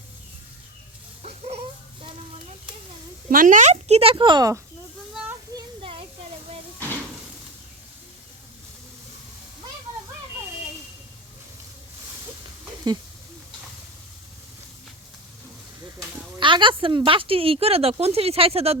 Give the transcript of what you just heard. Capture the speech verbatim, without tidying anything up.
মান্নাত কি দেখো? আগাছ বাসটি ই করে দাও, কোন সিটি ছাইছে দাও।